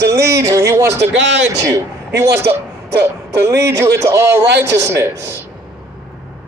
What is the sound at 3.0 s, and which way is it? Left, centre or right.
Speech, right.